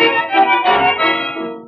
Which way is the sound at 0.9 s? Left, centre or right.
Left.